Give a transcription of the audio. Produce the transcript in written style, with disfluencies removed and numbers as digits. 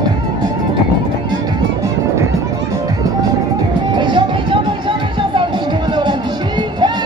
Heyecan, heyecan, heyecan, heyecan, serxweş govenda.